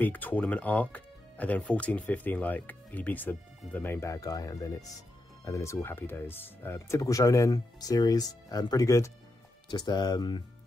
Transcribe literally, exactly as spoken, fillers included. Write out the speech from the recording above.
Big tournament arc, and then fourteen, fifteen, like he beats the, the main bad guy, and then it's and then it's all happy days. Uh, typical shonen series, um, pretty good. Just um,